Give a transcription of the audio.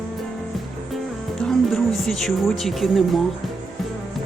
Там, друзі, чого тільки нема.